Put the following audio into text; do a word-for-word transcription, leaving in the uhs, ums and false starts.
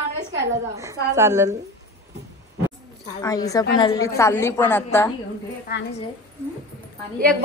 Non-veg खायला जाऊ. चालेल. आईसा पण आली, चालली पण आता. एक.